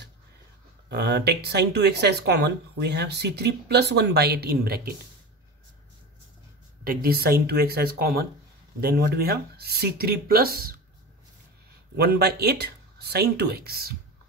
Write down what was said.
Take sin 2x as common. We have C3 plus 1 by 8 in bracket. Take this sin 2x as common. Then what we have? C3 plus 1 by 8 sin 2x.